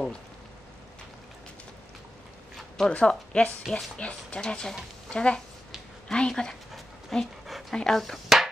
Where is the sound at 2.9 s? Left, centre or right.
Left.